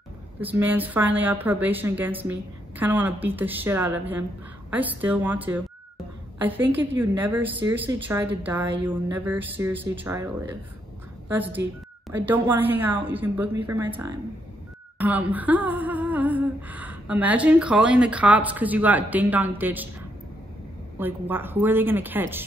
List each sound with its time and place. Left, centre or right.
0.4 s humming: centre
6.4 s a woman's voice: centre
11.2 s humming: centre
12.1 s a woman's voice: centre
15.0 s humming: centre
21.0 s a woman's voice: centre